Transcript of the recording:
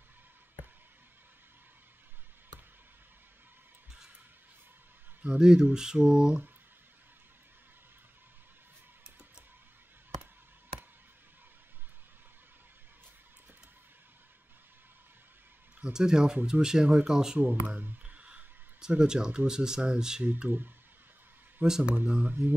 例如说，这条辅助线会告诉我们这个角度是37度，为什么呢？因